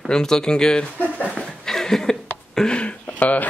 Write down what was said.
Room's looking good.